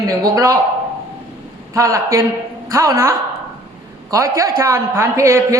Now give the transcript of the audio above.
หนึ่งวงรอบ ถ้าหลักเกณฑ์เข้านะ ขอเชี่ยวชาญผ่าน PA เพียง